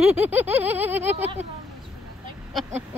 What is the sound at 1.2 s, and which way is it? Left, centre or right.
Speech, right.